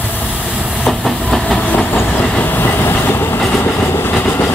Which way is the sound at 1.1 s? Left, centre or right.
Centre.